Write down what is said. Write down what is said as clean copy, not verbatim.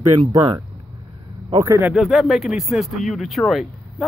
Been burnt. Okay, now does that make any sense to you, Detroit? Now